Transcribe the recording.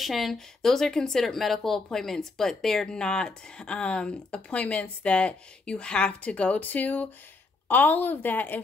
Those are considered medical appointments, but they're not appointments that you have to go to. All of that.